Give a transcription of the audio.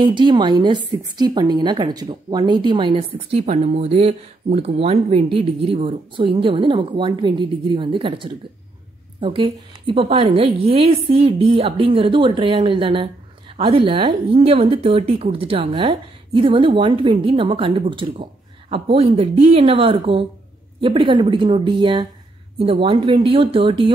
80 minus 60 பண்ணீங்கன்னா கிடைச்சிடும். 180 minus 60 பண்ணும்போது உங்களுக்கு 120 டிகிரி வரும். ஸோ இங்கே வந்து நமக்கு 120 டிகிரி வந்து கிடைச்சிருக்கு. ஓகே, இப்போ பாருங்க, ACD அப்படிங்கிறது ஒரு ட்ரையாங்கிள் தானே. அதில் இங்கே வந்து 30 கொடுத்துட்டாங்க. இது வந்து 120 நம்ம கண்டுபிடிச்சிருக்கோம். அப்போது இந்த D என்னவா இருக்கும்? எப்படி கண்டுபிடிக்கணும் டியை? இந்த 120யும் 30யும்.